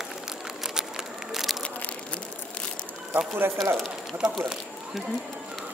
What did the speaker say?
Está oscura este lado. ¿No está oscura?